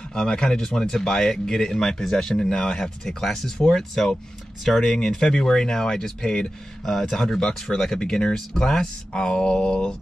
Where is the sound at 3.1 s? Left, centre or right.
Centre.